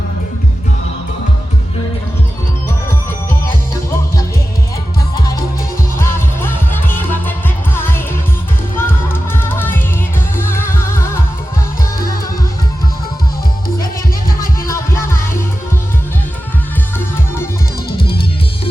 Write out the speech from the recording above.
เสียงเอ็มเนี่ยจะมากินเราเพื่ออะไร